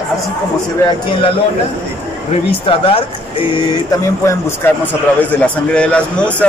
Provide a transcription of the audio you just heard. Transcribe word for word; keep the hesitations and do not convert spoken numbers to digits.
Así como se ve aquí en la lona, Revista Dark. Eh, también pueden buscarnos a través de La Sangre de las Musas.